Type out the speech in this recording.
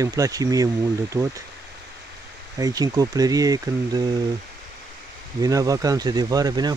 Îmi place mie mult de tot. Aici în copilărie, când venea vacanță de vară, veneam.